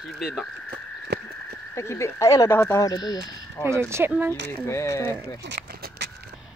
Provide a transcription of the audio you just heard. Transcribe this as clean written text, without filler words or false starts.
There's a chipmunk and a bird.